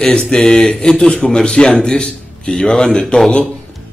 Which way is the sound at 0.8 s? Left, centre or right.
Centre.